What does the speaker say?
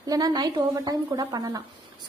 இல்லைனா night over time கூட பண்ணலாம்.